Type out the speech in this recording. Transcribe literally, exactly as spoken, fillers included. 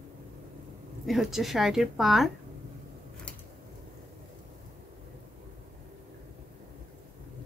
এ হচ্ছে শাড়িটির পাড়।